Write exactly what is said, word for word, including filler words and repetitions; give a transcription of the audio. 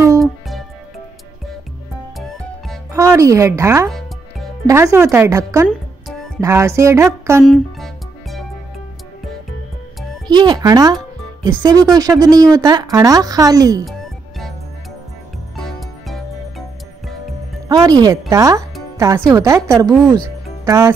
और यह है ढा, ढा से होता है ढक्कन, ढा से ढक्कन। ये है अणा, इससे भी कोई शब्द नहीं होता है, अणा खाली। और यह है ता, ता से होता है तरबूज, ता।